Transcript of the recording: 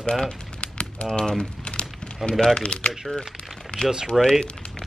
That. On the back there's a picture. Just right.